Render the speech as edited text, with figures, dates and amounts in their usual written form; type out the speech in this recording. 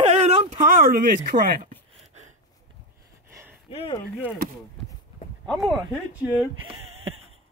Man, I'm tired of this crap. Yeah, exactly. I'm gonna hit you.